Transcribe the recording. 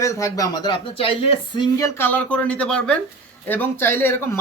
থাকবে আমাদের। আপনি চাইলে সিঙ্গেল কালার করে নিতে পারবেন এবং চাইলে এরকম।